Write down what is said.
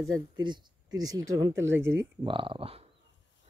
30 litre ଖଣ୍ଡେ ତେଲ ଯାଇଛି। ବାବା।